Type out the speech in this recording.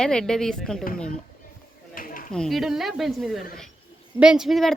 రెడ్డే తీసుకుంటాం మేము. ఈడున్న బెంచ్ మీద పెడదాం. బెంచ్ మీద.